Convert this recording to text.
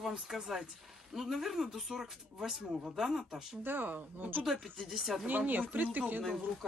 Вам сказать, ну, наверное, до 48-го, да, Наташа? Да. Ну, куда 50-го? Вам Не, впритык не должен. В руках.